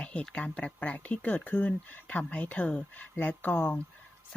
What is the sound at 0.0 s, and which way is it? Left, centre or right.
Speech, centre.